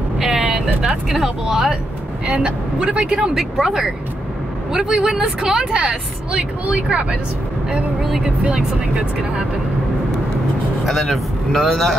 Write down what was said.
And that's going to help a lot. And what if I get on Big Brother? What if we win this contest? Like, holy crap, I have a really good feeling something good's going to happen. And then if none of that